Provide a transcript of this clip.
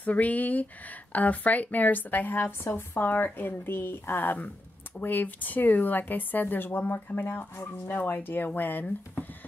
Three Frightmares that I have so far in the Wave 2. Like I said, there's one more coming out. I have no idea when.